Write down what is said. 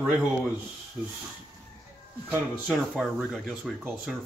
Parejo is kind of a centerfire rig, I guess what you call center.